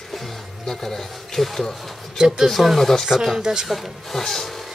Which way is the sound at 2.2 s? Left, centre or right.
Centre.